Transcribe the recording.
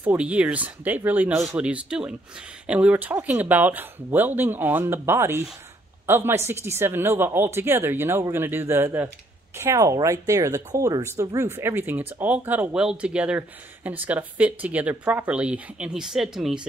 40 years, Dave really knows what he's doing. And we were talking about welding on the body of my 67 Nova altogether. You know, we're going to do the cowl right there, the quarters, the roof, everything. It's all got to weld together and it's got to fit together properly. And he said to me, he said,